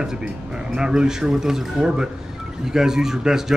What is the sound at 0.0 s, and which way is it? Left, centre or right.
Speech, centre.